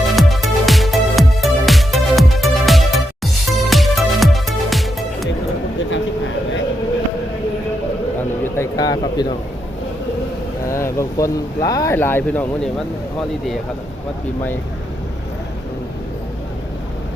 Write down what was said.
เกิน 35เลย ตอนนี้อยู่ไทยค่าครับพี่น้อง บางคนหลายหลายพี่น้องวันนี้วัน holiday ครับวันปีใหม่